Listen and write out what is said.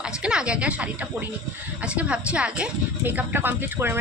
আজকে না আগে আগে আর শাড়িটা পরিনি, আজকে ভাবছি আগে মেকআপটা কমপ্লিট করে।